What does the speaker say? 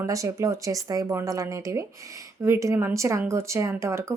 షేప్లో వచ్చేస్తాయి బోండాలు అనేటివి. వీటిని మంచి రంగు వచ్చేంత వరకు.